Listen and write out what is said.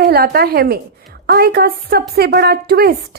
कहलाता है में आएगा सबसे बड़ा ट्विस्ट।